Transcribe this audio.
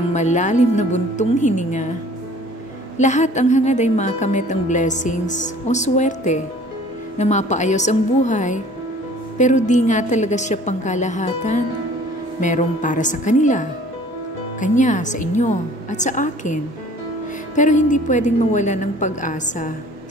Malalim na buntong hininga. Lahat ang hangad ay makamit ang blessings o swerte na mapaayos ang buhay, pero di nga talaga siya pangkalahatan. Merong para sa kanila, kanya, sa inyo, at sa akin. Pero hindi pwedeng mawala ng pag-asa.